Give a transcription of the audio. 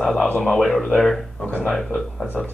I was on my way over there tonight, but that's up to